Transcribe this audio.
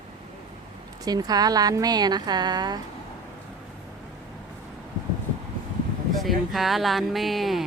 สินค้าร้านแม่นะคะ สินค้าร้านแม่